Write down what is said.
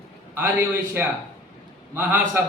Aryavysya Mahasabha.